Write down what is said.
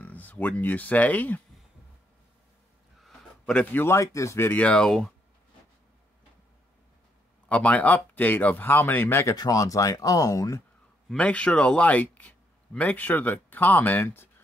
Wouldn't you say? But if you like this video of my update of how many Megatrons I own, make sure to like, make sure to comment,